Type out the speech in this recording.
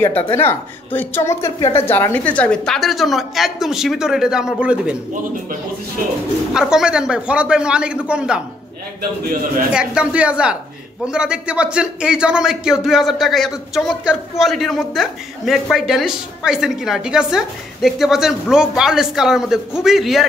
পেয়ারটা, তাই না? তো এই চমৎকার পেয়ারটা যারা নিতে চাইবে তাদের জন্য একদম সীমিত রেটে আমরা বলে দিবেন। আর কমে দেন ভাই, ফরহাদ ভাই মানে কিন্তু কম দাম, একদম 2000। একদম 2000। বন্ধুরা দেখতে পাচ্ছেন এই জন্মে কেউ 2000 টাকা এত চমৎকার কোয়ালিটির মধ্যে মেঘপাই ড্যানিশ পাইছেন কিনা, ঠিক আছে? দেখতে পাচ্ছেন ব্লু বার্লেস কালারের মধ্যে খুবই রিয়ার।